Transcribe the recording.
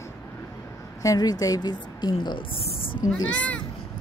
Henry David Inglis.